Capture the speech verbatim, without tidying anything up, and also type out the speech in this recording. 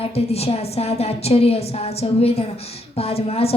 आठ दिशा, सात आश्चर्य, सहा संवेदना, पाच महास.